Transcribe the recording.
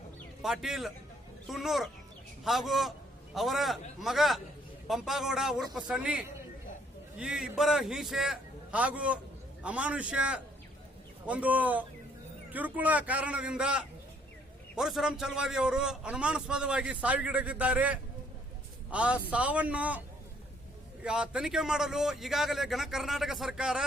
ಪಾಟೀಲ್ ತುನ್ನೂರ್ ಹಾಗೂ ಅವರ ಮಗ ಪಂಪಗೌಡ ಉರ್ಫ ಸನ್ನಿ, ಈ ಇಬ್ಬರ ಹಿಂಸೆ ಹಾಗೂ ಅಮಾನುಷ್ಯ ಒಂದು ಕಿರುಕುಳ ಕಾರಣದಿಂದ ಪರಶುರಾಮ್ ಚಲವಾದಿ ಅವರು ಅನುಮಾನಾಸ್ಪದವಾಗಿ ಸಾವಿಗೀಡಾಗಿದ್ದಾರೆ. ಆ ಸಾವನ್ನು ತನಿಖೆ ಮಾಡಲು ಈಗಾಗಲೇ ಘನ ಕರ್ನಾಟಕ ಸರ್ಕಾರ.